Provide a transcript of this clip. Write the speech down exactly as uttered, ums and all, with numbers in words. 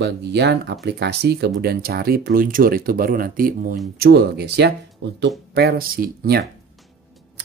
Bagian aplikasi, kemudian cari peluncur, itu baru nanti muncul guys ya untuk versinya.